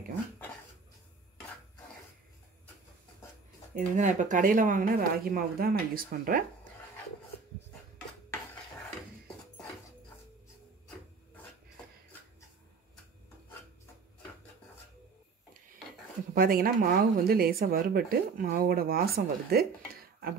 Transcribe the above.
இது வந்து நான் இப்போ கடையில் வாங்கின ராகி மாவு தான் நான் யூஸ் பண்ணுறேன். இப்போ பார்த்தீங்கன்னா மாவு வந்து லேசாக வறுபட்டு மாவோட வாசம் வருது.